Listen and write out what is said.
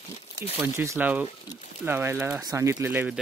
25 लावायला सांगितलेलं आहे.